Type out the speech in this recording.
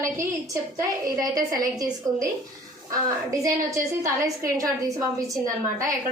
మనకి చెప్తే ఇదైతే సెలెక్ట్ చేసుకుంది. డిజైన్ వచ్చేసి తనే స్క్రీన్ షాట్ తీసి పంపించింది అనమాట. ఎక్కడ.